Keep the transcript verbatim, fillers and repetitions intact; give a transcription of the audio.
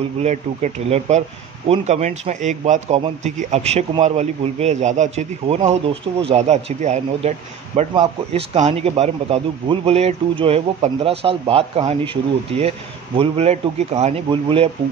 भूल भुलैया टू के ट्रेलर पर। उन कमेंट्स में एक बात कॉमन थी कि अक्षय कुमार वाली भूल भुलैया ज़्यादा अच्छी थी। हो ना हो दोस्तों, वो ज़्यादा अच्छी थी, I know that, but मैं आपको इस कहानी के बारे में बता दूं, भूल भुलैया टू जो है वो पंद्रह साल बाद कहानी शुरू होती है। भूल भुलैया टू की कहानी भूल भुलैया।